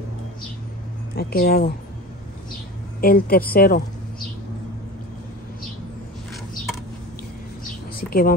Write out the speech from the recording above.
Ha quedado el tercero. Así que vamos.